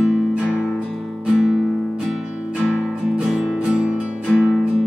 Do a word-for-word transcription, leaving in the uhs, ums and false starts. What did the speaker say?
(no speech)